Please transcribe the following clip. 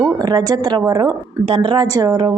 ರಜತ್ ರವರು, ಧನರಾಜ್ ರವರು.